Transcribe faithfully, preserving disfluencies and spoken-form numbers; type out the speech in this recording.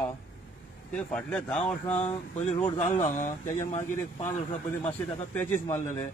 ते फाटल्या धा वर्सां पयलीं रोड जाल्लो हांगा, तेजे मागीर एक पांच वर्सां पयलीं मातशे ताका पॅचीस मारलेले.